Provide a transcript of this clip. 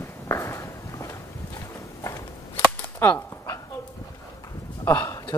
아.